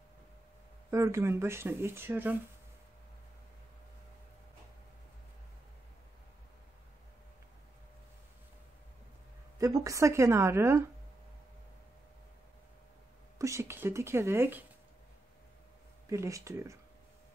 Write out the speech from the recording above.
Örgümün başına geçiyorum. Ve bu kısa kenarı bu şekilde dikerek birleştiriyorum.